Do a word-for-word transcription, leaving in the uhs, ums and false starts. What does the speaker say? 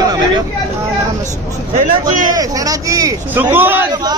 नाम है क्या? सेना जी। सुकून।